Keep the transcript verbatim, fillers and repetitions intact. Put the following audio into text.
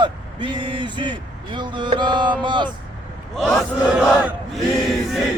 Bizi yıldıramaz. Baskılar bizi.